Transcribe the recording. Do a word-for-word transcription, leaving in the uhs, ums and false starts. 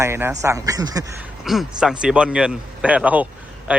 นะ สั่งเป็น สั่งสีบรอนซ์เงิน แต่เราไอ